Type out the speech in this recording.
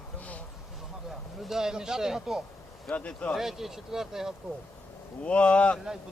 Наблюдаем мишень. П'ятий так. Третій, четвертий готов. Увага!